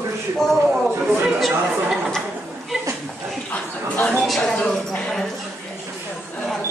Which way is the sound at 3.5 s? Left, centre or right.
Centre.